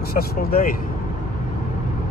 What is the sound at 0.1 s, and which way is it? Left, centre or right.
Speech, left.